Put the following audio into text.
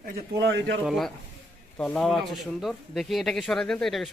এই যে তোলা, এটার তলাও আছে সুন্দর। দেখি এটাকে সরাই দেন তো, এটাকে।